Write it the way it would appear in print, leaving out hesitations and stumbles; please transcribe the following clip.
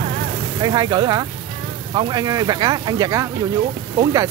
Ăn hai cử hả? Không, ăn vặt á, ăn vặt á, ví dụ như uống trà.